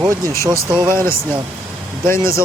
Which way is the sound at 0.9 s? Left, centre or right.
Left.